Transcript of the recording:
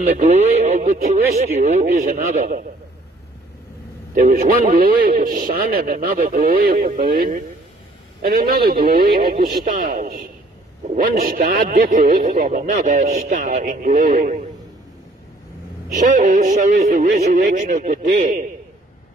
The glory of the terrestrial is another. There is one glory of the sun, and another glory of the moon, and another glory of the stars. For one star differeth from another star in glory. So also is the resurrection of the dead.